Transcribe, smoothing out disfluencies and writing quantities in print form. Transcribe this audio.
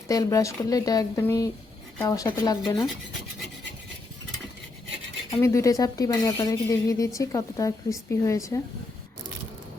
তেল ব্রাশ করলে এটা একদমই তাওয়ার সাথে লাগবে না। আমি দুইটা চাপটি বানিয়ে আপনাদেরকে দেখিয়ে দিচ্ছি কতটা ক্রিস্পি হয়েছে।